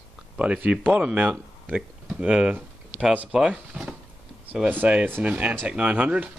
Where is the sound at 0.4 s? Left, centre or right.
Centre.